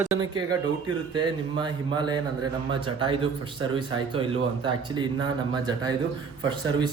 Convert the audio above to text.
ಜನಕ್ಕೆ ಈಗ ಡೌಟ್ ಇರುತ್ತೆ, ನಿಮ್ಮ ಹಿಮಾಲಯನ್ ಅಂದರೆ ನಮ್ಮ ಜಟಾಯ್ದು ಫಸ್ಟ್ ಸರ್ವಿಸ್ ಆಯಿತೋ ಇಲ್ವೋ ಅಂತ. ಆ್ಯಕ್ಚುಲಿ ಇನ್ನು ನಮ್ಮ ಜಟಾಯ್ದು ಫಸ್ಟ್ ಸರ್ವಿಸ್.